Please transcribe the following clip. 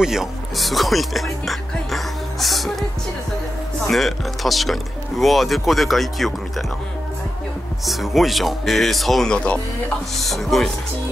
いやん、すごいね。クオリティ高いやん。あそこでチルするんじゃない？ね、確かに。うわ、デコで外気浴みたいな。すごいじゃん。サウナだ。すごいね。